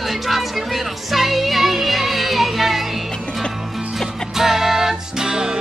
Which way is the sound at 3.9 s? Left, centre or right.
Centre.